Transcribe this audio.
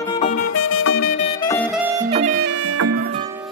(no speech)